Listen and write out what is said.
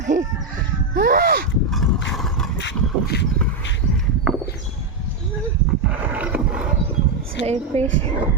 Sa ipis.